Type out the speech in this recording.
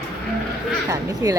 ค่ะนี่คือ